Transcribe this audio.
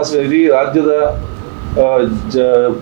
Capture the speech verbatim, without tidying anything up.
ಇಡೀ ರಾಜ್ಯದ ಆ, ಜ.